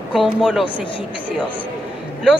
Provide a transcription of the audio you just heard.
Como los egipcios. Los